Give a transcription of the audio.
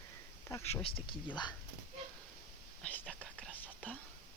Так що ось такі діла. Ось така красота.